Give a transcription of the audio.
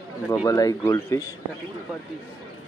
Bubble eye goldfish. 32 per piece.